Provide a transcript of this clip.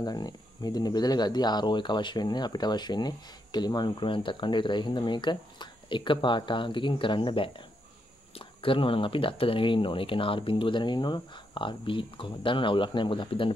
ගන්නෙ. මේ දෙන්න බෙදලා ගද්දි RO එක අවශ්‍ය වෙන්නේ, අපිට අවශ්‍ය වෙන්නේ කෙලින්ම අනුක්‍රමය අන්තඛණ්ඩය විතරයි. ඒ හින්දා මේක එක පාඨාංකයකින් කරන්න බෑ. කරනවා නම් අපි දත්ත දැනගෙන ඉන්න ඕනේ. ඒ කියන්නේ R බිඳුව දැනගෙන ඉන්න ඕන. RB කොහොමද දන්නවනේ, අවුලක් නෑ. මොකද අපි දන්න.